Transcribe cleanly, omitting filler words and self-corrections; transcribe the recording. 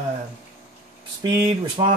Speed, response.